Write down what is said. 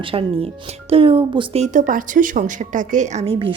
নিয়ে। তো বুঝতেই তো পারছো সংসারটাকে আমি।